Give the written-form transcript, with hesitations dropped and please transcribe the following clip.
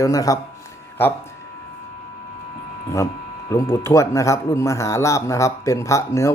นะครับครับ ครับหลวงปู่ทวดนะครับ รุ่นมหาลาภนะครับ เป็นพระเนื้อ